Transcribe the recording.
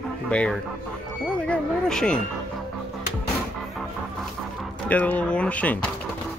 Bear. Oh, they got a War Machine. Got a little War Machine.